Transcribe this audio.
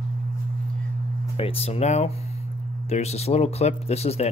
Alright, so now there's this little clip. This is that